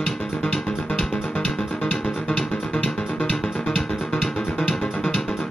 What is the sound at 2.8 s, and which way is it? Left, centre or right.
Music, centre.